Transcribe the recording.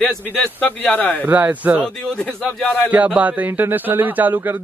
देश विदेश तक जा रहा है। Right sir. Saudi उदी सब जा रहा है। क्या बात है, इंटरनेशनली भी चालू कर।